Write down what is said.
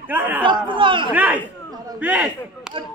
18, 19, 20।